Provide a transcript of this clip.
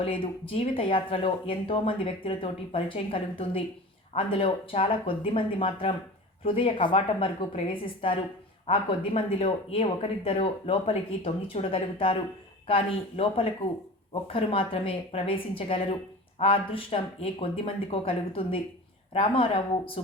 లేదు. జీవిత యాత్రలో ఎంతోమంది వ్యక్తులతోటి పరిచయం కలుగుతుంది. అందులో చాలా కొద్ది మంది మాత్రం హృదయ కవాటం వరకు ప్రవేశిస్తారు. ఆ కొద్ది మందిలో ఏ ఒకరిద్దరో లోపలికి తొంగి చూడగలుగుతారు. కానీ లోపలకు ఒక్కరు మాత్రమే ప్రవేశించగలరు. ఆ అదృష్టం ఏ కొద్ది మందికో కలుగుతుంది. రామారావు.